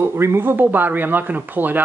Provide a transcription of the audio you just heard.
Removable battery, I'm not going to pull it out.